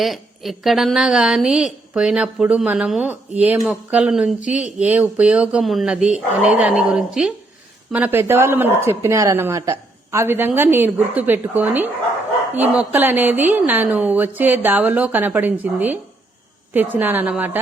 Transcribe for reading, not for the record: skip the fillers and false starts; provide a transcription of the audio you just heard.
ఎక్కడన్నా కానీ పోయినప్పుడు మనము ఏ మొక్కల నుంచి ఏ ఉపయోగం ఉన్నది అనే దాని గురించి మన పెద్దవాళ్ళు మనకు చెప్పినారన్నమాట. ఆ విధంగా నేను గుర్తు పెట్టుకొని ఈ మొక్కలు అనేది నేను వచ్చే దావలో కనపడించింది తెచ్చినానన్నమాట.